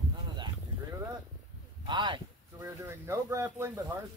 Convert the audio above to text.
None of that. You agree with that? Aye. So we are doing no grappling, but harness.